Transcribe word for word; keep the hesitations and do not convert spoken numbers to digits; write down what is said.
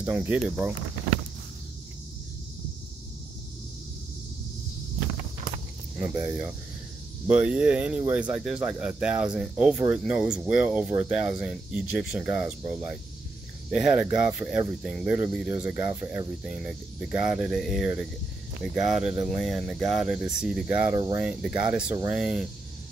Don't get it, bro. My bad, y'all. But yeah, anyways, like there's like a thousand over, no, it's well over a thousand Egyptian gods, bro. Like they had a god for everything. Literally, there's a god for everything. The, the god of the air, the, the god of the land, the god of the sea, the god of rain, the goddess of rain.